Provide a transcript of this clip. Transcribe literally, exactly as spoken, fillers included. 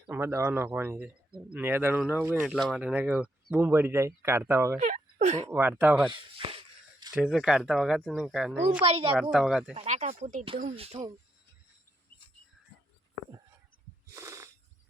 આમાં દવા નાખવાની છે. નેદાણું ના ઉગે ને એટલા માટે, ને કે બૂમ પડી જાય કાઢતા વખત, વાળતા વખત, ઠેસર કાઢતા વખત ને બૂમ પડી જાય. વાળતા વખતે. પટાકા ફૂટી ધૂમ ધૂમ.